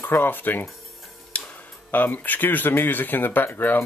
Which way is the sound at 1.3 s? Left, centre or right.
Left.